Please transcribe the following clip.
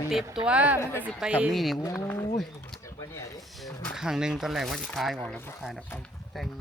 ติบตัวมันก็สิไป กับนี่นี่อู้ย ครั้งหนึ่งตอนแรกว่าจะขายออกแล้วก็ขายแล้วก็แต่ง